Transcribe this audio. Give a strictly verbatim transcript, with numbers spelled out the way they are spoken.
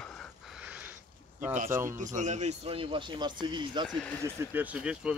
I patrz, i tu po lewej stronie właśnie masz cywilizację, dwudziesty pierwszy wiek, człowiek.